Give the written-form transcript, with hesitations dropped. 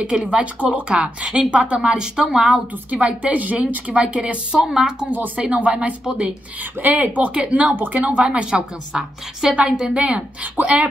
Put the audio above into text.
Que ele vai te colocar em patamares tão altos que vai ter gente que vai querer somar com você e não vai mais poder. Ei, porque não vai mais te alcançar. Você tá entendendo? É.